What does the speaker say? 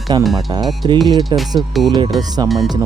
అనమాట. 3 litres 2 litres సంబంధించిన.